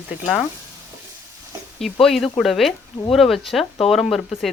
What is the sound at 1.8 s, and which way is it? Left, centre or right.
Speech, centre.